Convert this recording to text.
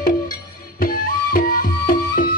(no speech)